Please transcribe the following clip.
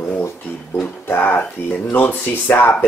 Buttati, non si sa.